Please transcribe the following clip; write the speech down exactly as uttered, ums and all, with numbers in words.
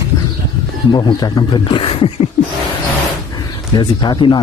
บ่ฮู้จักน้ำเพิ่น เดี๋ยวสิพาพี่น้อง